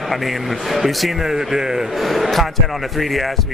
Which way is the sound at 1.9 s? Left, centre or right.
Centre.